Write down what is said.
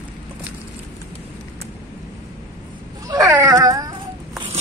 (no speech)